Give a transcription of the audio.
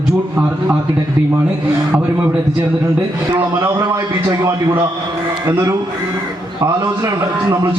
Jude architect ടീമാണ്. അവരും ഇവിടെ എത്തിച്ചേർന്നിട്ടുണ്ട്. മനോഹരമായ ബീച്ചാക്കി മാറ്റിക്കൂടാ എന്നൊരു ആലോചന നമ്മൾ.